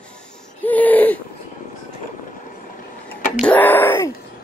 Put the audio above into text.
Burn!